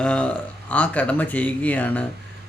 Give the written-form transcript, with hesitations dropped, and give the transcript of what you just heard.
ആ കടമ ചെയ്യുകയാണ്.